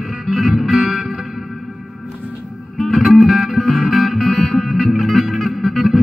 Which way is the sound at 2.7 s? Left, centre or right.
Centre.